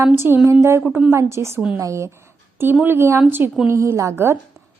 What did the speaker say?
आमची मेहेंदळे कुटुंबांची सून नाहीये. ती मुलगी आमची कुणीही लागत.